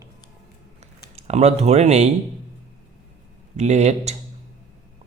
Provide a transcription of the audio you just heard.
আমরা ধরে নেই, লেট।